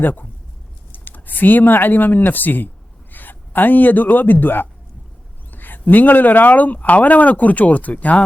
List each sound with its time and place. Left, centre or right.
0.0 s speech: left